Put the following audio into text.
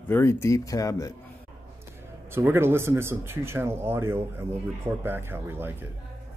Very deep cabinet. So we're going to listen to some two-channel audio and we'll report back how we like it.